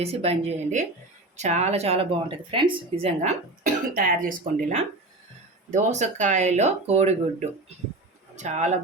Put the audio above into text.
చేసి బంద్ చేయండి. చాలా చాలా బాగుంటుంది ఫ్రెండ్స్, నిజంగా తయారు చేసుకోండి ఇలా దోసకాయలో కోడిగుడ్డు చాలా.